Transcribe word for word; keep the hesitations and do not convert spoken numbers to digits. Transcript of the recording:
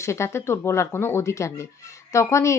সেটাতে তোর বলার কোনো অধিকার নেই। তখনই।